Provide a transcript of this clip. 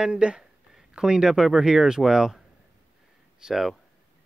And cleaned up over here as well. So.